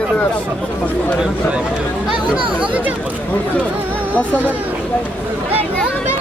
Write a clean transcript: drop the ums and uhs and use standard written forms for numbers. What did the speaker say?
Ben onu alacağım. Masalar. Ben onu ben.